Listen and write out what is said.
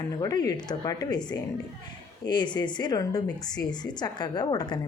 కూడా వీటితో పాటు వేసేయండి. వేసేసి రెండు మిక్స్ చేసి చక్కగా ఉడకని.